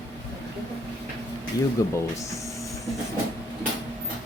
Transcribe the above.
Hugo Boss.